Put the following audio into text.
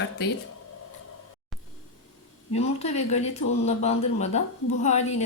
Değil. Yumurta ve galeta ununa bandırmadan bu haliyle.